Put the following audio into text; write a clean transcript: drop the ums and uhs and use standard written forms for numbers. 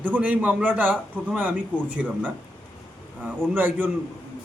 দেখুন, এই মামলাটা প্রথমে আমি করছিলাম না, অন্য একজন।